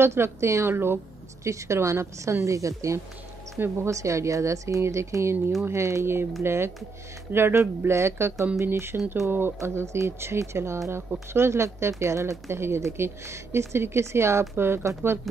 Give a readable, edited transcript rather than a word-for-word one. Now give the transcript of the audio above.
लगते हैं और लोग स्टिच करवाना पसंद भी करते हैं। इसमें बहुत से आइडियाज़ ऐसे हैं। ये देखें, ये न्यू है, ये ब्लैक रेड और ब्लैक का कॉम्बिनेशन तो असल से अच्छा ही चला आ रहा, खूबसूरत लगता है, प्यारा लगता है। ये देखें, इस तरीके से आप कट वर्क।